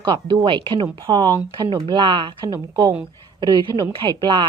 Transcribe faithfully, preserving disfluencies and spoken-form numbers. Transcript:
กอบด้วย ขนมพอง ขนมลา ขนมกง หรือขนมไข่ปลา